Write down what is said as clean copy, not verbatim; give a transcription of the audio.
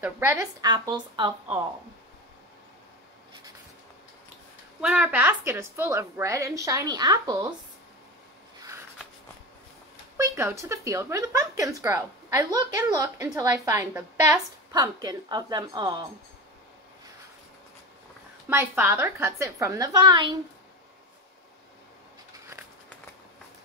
The reddest apples of all. When our basket is full of red and shiny apples, we go to the field where the pumpkins grow. I look and look until I find the best pumpkin of them all. My father cuts it from the vine.